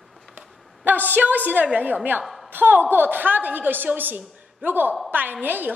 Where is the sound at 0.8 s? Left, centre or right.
Right.